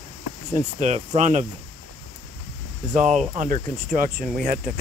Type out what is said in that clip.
Since the front of is all under construction, we had to